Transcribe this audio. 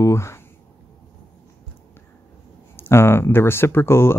The reciprocal